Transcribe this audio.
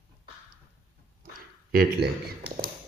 Red Lake.